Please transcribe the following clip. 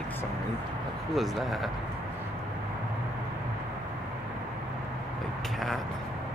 Sign. How cool is that? Like cat.